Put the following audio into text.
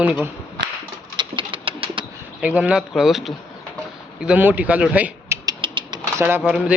दोन्ही पण एकदम नातखुळा वस्तू, एकदम मोठी कालोड आहे. सडापारमध्ये.